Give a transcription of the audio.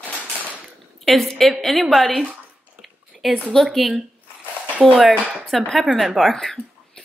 If anybody is looking for some peppermint bark,